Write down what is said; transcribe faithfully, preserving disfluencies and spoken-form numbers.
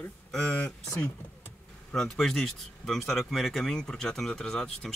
Uh, sim. Pronto, depois disto, vamos estar a comer a caminho porque já estamos atrasados. Temos